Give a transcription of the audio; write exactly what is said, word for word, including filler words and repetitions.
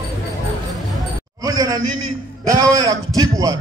Pamoja na nini? Dawa ya kutibu watu.